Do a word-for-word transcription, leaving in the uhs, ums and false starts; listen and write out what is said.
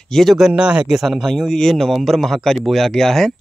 ये जो गन्ना है किसान भाइयों, ये नवंबर माह का बोया गया है।